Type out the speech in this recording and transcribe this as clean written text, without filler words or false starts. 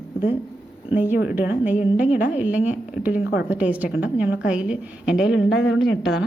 ഇത് നെയ്യ് ഇടുകയാണ്. നെയ്യ് ഉണ്ടെങ്കിൽ ഇടാം, ഇല്ലെങ്കിൽ ഇട്ടില്ലെങ്കിൽ കുഴപ്പം, ടേസ്റ്റൊക്കെ ഉണ്ടാവും. നമ്മളെ കയ്യിൽ എന്റെ കയ്യിൽ ഉണ്ടായതുകൊണ്ട് ഞാൻ ഇട്ടതാണ്.